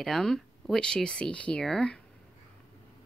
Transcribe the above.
Which you see here.